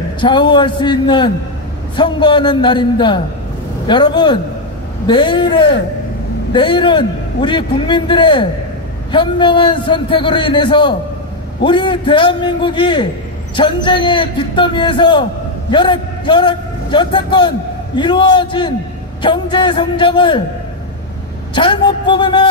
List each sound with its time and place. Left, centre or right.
0.2 s a man's voice: centre
21.5 s a man's voice: centre